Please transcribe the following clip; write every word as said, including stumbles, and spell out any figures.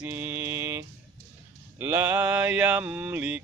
La yamliku.